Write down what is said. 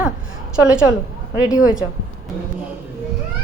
চলো চলো, রেডি হয়ে যাও।